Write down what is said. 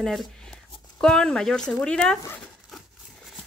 Tener con mayor seguridad.